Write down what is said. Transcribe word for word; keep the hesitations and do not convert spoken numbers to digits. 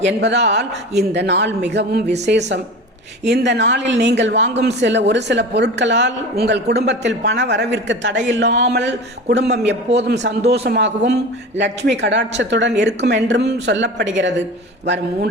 என்பதால் இந்த நாள் மிகவும் விசேஷம். இந்த நாளில் நீங்கள் வாங்கும் சில ஒரு சில பொருட்களால் உங்கள் குடும்பத்தில் பண வரவிற்கு தடையில்லாமல் குடும்பம் எப்போதும் சந்தோஷமாகவும் லட்சுமி கடாட்சத்துடன் இருக்கும் என்றும் சொல்லப்படுகிறது. வரும் மூன்று.